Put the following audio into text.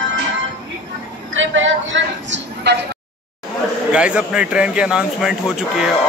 Guys अपने train की announcement हो चुकी है।